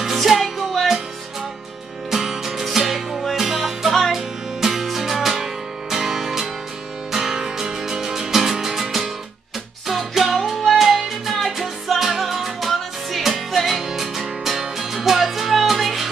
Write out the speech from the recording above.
Take away this heart, take away my fight tonight. So go away tonight, 'cause I don't wanna see a thing. Words are only